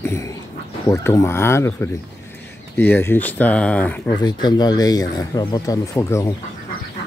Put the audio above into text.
Cortou uma árvore e a gente está aproveitando a lenha, né, para botar no fogão.